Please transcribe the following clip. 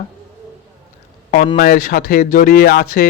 অন্যায়ের সাথে জড়িয়ে আছে।